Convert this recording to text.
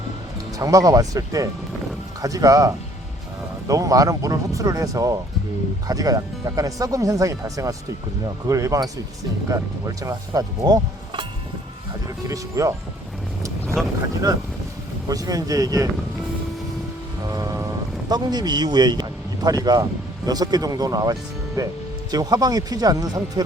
장마가 왔을 때 가지가 너무 많은 물을 흡수를 해서 그 가지가 약간의 썩음 현상이 발생할 수도 있거든요. 그걸 예방할 수 있으니까 이렇게 멀칭을 하셔가지고 가지를 기르시고요. 우선 가지는 보시면 이제 이게 떡잎 이후에 이파리가 6개 정도 나와 있었는데 지금 화방이 피지 않는 상태로.